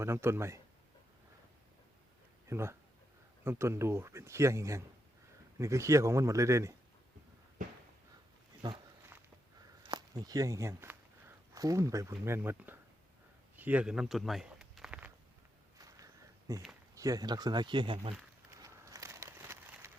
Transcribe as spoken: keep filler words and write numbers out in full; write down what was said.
น้ำต้นใหม่ เห็นปะ น้ำต้นดูเป็นเขี้ยแห้งๆนี่คือเขี้ยของมันหมดเลยเด้นี่ เห็นเนาะ นี่เขี้ยแห้งๆพูนไปพุ่นแม่นหมด เขี้ยคือน้ำต้นใหม่ นี่เขี้ยลักษณะเขี้ยแห้งมัน